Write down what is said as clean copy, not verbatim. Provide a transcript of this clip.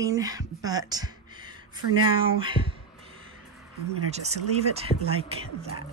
But for now, I'm gonna just leave it like that.